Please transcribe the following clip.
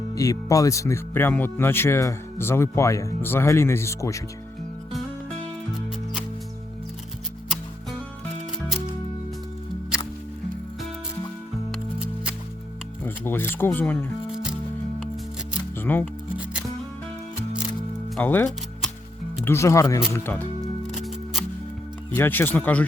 І палець в них прямо от наче залипає, взагалі не зіскочить. Ось було зісковзування. Знов. Але дуже гарний результат. Я, чесно кажучи,